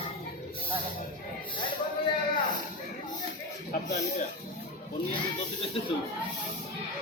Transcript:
সাবধান।